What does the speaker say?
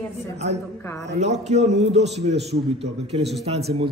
Senza toccare. All'occhio nudo si vede subito, perché le sostanze